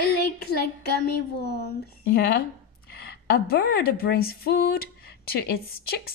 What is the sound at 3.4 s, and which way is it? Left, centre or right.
Speech, left.